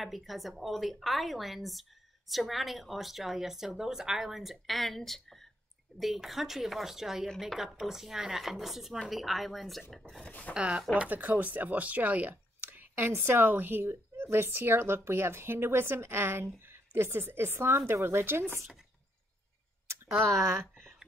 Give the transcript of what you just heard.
Because of all the islands surrounding Australia. So those islands and the country of Australia make up Oceania, and this is one of the islands off the coast of Australia. And so he lists here, look, we have Hinduism, and this is Islam, the religions.